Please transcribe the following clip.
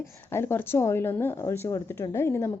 അതിൽ കുറച്ച് ഓയിലൊന്ന് ഒഴിച്ച് കൊടുത്തിട്ടുണ്ട്. ഇനി നമുക്ക്